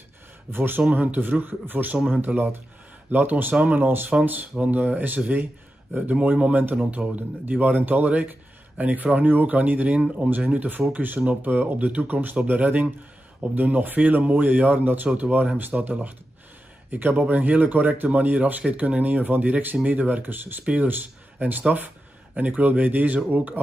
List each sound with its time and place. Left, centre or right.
0.5 s speech: right
4.1 s speech: right
10.9 s speech: right
20.6 s speech: right